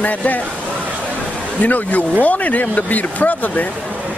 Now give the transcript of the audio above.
At that. You know, you wanted him to be the president.